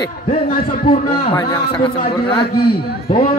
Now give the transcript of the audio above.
Dengan sempurna, Umpan yang sangat sempurna. Lagi-lagi bola.